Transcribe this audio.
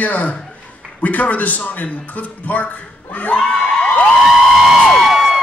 We covered this song in Clifton Park, New York.